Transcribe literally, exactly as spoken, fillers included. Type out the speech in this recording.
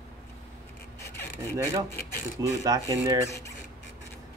And there you go. Just move it back in there.